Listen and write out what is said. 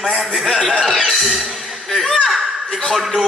แม่งเนี่ย นี่อีกคนดู